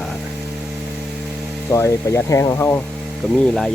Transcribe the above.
ซอยประหยัดแฮงของเฮาก็มีหลาย